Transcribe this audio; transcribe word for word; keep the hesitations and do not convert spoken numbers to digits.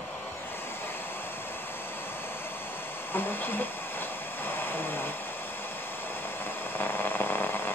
À moitié.